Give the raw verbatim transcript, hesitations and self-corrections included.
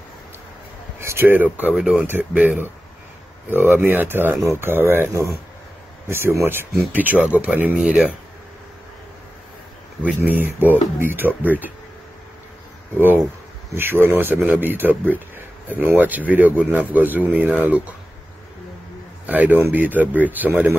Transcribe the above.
Straight up, cause we don't take bail up. Yo, I me I talk now, cause right now, I see how much picture I go up on the media with me about beat up Brit. Wow, me sure know say me no beat up Brit. I don't watch the video good enough, go zoom in and look. I don't beat up Brit. Some of them